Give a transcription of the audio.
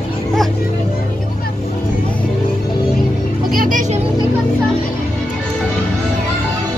Regardez, je vais monter comme ça.